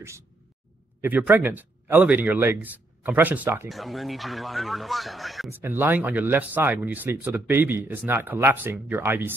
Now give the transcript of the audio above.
If you're pregnant, elevating your legs, compression stockings, I'm gonna need you to lie on your left side. And lying on your left side when you sleep so the baby is not collapsing your IVC.